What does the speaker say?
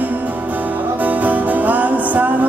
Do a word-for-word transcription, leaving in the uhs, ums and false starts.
朝の。